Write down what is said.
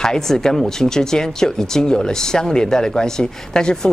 孩子跟母亲之间就已经有了相连带的关系，但是父。